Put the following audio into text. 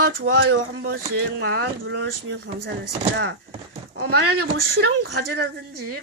좋아요 한 번씩만 눌러주시면 감사하겠습니다. 만약에 뭐 실험 과제라든지.